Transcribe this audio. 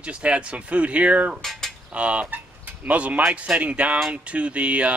Just had some food here. Muzzle Mike's heading down to the